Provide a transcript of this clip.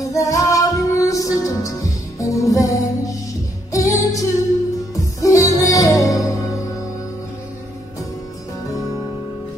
Without incident and vanish into thin air.